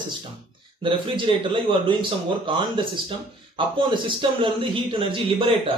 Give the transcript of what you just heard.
System. இந்த ரெஃப்ரிஜரேட்டர்ல you are doing some work on the system. அப்போ அந்த சிஸ்டம்ல இருந்து heat energy liberate.